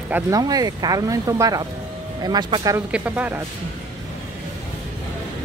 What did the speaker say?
Não é caro, não é tão barato. É mais para caro do que para barato.